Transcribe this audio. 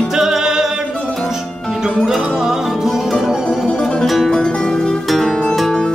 Eternos enamorados.